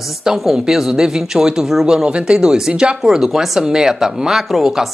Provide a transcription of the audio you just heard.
Estão com um peso de 28,92 e de acordo com essa meta macroalocação